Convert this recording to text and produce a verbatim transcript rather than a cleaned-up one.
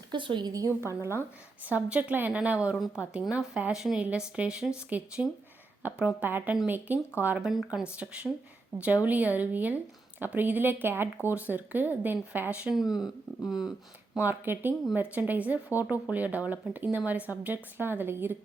இருக்குது. ஸோ இதையும் பண்ணலாம். சப்ஜெக்டில் என்னென்ன வரும்னு பார்த்தீங்கன்னா, fashion illustration, sketching, அப்புறம் pattern making, garment construction, ஜவுளி அறிவியல், அப்புறம் இதில் கேட் கோர்ஸ் இருக்குது. Then fashion marketing, merchandiser, portfolio development, இந்த மாதிரி சப்ஜெக்ட்ஸ்லாம் அதில் இருக்குது.